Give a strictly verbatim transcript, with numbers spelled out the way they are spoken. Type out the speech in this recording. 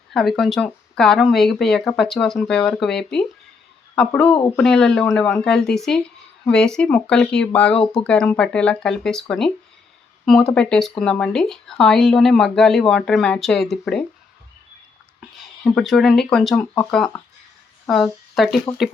అవి కొంచెం కారం వేగిపోయాక పచ్చివాసన పోయే వరకు వేపి అప్పుడు ఉప్పు నీళ్ళల్లో ఉండే వంకాయలు తీసి వేసి ముక్కలకి బాగా ఉప్పు కారం పట్టేలా కలిపేసుకొని మూత పెట్టేసుకుందామండి. ఆయిల్లోనే మగ్గాలి, వాటర్ మ్యాచ్ చేయొద్దు ఇప్పుడే. ఇప్పుడు చూడండి, కొంచెం ఒక థర్టీ ఫార్టీ.